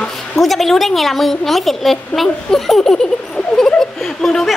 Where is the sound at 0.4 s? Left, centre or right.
Centre.